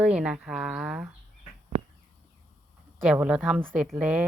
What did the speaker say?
ยนะคะ แจ่วเราทำเสร็จแล้